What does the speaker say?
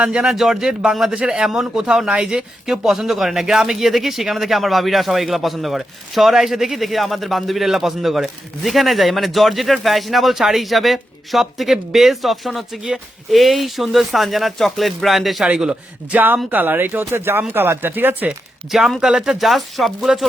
Sanjana georgette বাংলাদেশের এমন কোথাও নাই যে কেউ পছন্দ করে না। গ্রামে গিয়ে দেখি, সেখানে দেখি আমার ভাবিরা সবাই এগুলো পছন্দ করে। শহরে এসে দেখি দেখি আমাদের বান্ধবীরা এগুলো পছন্দ করে। যেখানে যাই, মানে জর্জেটের ফ্যাশনেবল শাড়ি হিসাবে সব থেকে বেস্ট অপশন হচ্ছে গিয়ে এই সুন্দর সানজানা চকলেট ব্র্যান্ডের শাড়িগুলো। জাম কালার, এটা হচ্ছে জাম কালারটা, ঠিক আছে? জাম কালারটা জাস্ট সবগুলো।